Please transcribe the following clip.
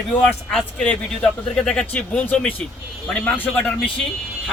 Viewers, আজকের এই ভিডিওতে আপনাদেরকে দেখাচ্ছি বোনসো মেশিন, মানে মাংস কাটার মেশিন।